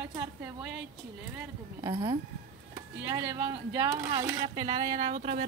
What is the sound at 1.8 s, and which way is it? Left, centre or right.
A woman's voice, centre.